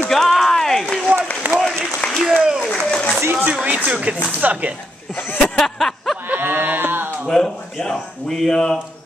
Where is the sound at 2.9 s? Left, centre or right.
Centre.